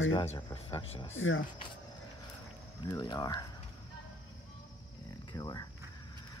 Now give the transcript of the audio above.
These guys are perfectionists. Yeah. Really are. And killer.